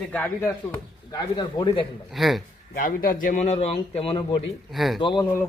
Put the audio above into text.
গাবিটার body দেখেন ভাই। হ্যাঁ। গাবিটার যেমন রং তেমন বডি। হ্যাঁ। ডবল হলো।